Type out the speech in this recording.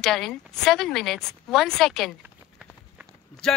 In 7 minutes, 1 second. Jay.